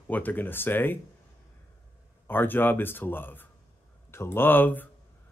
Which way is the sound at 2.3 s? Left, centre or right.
Left.